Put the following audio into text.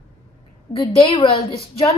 Good day, world. It's John.